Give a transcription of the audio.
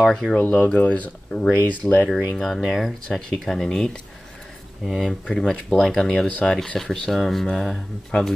Hero logo is raised lettering on there. It's actually kind of neat. And pretty much blank on the other side except for some probably.